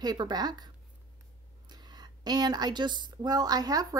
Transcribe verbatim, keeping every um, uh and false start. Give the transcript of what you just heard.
Paperback. And I just, well, I have